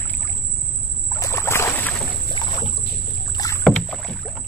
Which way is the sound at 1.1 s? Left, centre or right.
Centre.